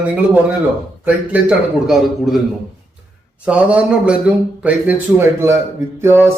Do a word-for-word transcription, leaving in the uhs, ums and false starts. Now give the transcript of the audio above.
നിങ്ങൾ പറഞ്ഞല്ലോ പ്ലേറ്റ്ലെറ്റ് ആണ് കൊടുക്കാറ് കൂടുതലെന്നും. സാധാരണ ബ്ലഡും പ്ലേറ്റ്ലെറ്റ്സുമായിട്ടുള്ള വ്യത്യാസം.